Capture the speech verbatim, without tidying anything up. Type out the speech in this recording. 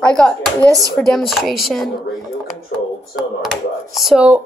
I got this for demonstration. So.